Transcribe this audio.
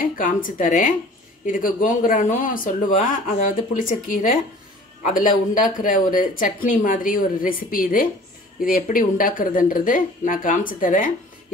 காமிச்சு தரேன். இதுக்கு கோங்குரானும் சொல்லுவா, அதாவது புளிச்சக்கீரை அதில் உண்டாக்குற ஒரு சட்னி மாதிரி ஒரு ரெசிபி இது. இது எப்படி உண்டாக்குறதுன்றது நான் காமிச்சு தரேன்.